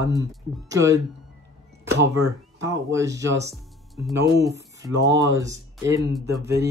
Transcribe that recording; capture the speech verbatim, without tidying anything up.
One good cover. That was just no flaws in the video.